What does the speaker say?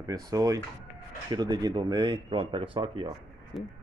Abençoe. Tira o dedinho do meio. Pronto, pega só aqui, ó.